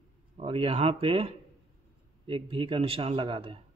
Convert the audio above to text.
और यहाँ पे एक भी का निशान लगा दें।